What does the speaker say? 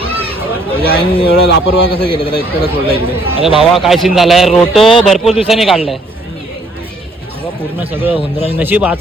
तुझ्या आईने एवढा लापरवाह कसं केलं, त्याला एकट्याला सोडला इकडे? अरे भावा, काय सीन झालाय, रोटो भरपूर दिवसांनी काढलाय बाबा, पूर्ण सगळं हुंदराने. नशीब आज.